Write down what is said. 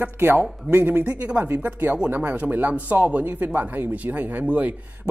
Cắt kéo. Mình thì mình thích những cái bàn phím cắt kéo của năm 2015 so với những phiên bản 2019, 2020.